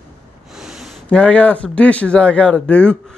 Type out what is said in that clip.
Now I got some dishes I got to do.